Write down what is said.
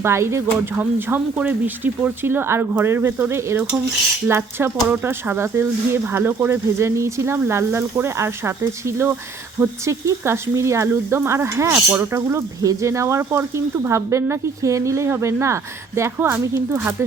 বাইরে ঝমঝম করে বৃষ্টি পড়ছিল আর ঘরের ভেতরে এরকম লাচ্ছা পরোটা সাদা তেল দিয়ে ভালো করে ভেজে নিয়েছিলাম লাল লাল করে, আর সাথে ছিল হচ্ছে কি কাশ্মীরি আলুর দম। আর হ্যাঁ, পরোটাগুলো ভেজে নেওয়ার পর কিন্তু ভাববেন না কি খেয়ে নিলেই হবে না, দেখো আমি কিন্তু হাতে।